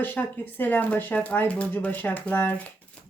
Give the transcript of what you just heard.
Başak, yükselen Başak, Ay burcu Başaklar.